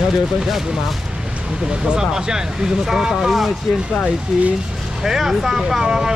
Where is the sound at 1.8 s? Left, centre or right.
Centre.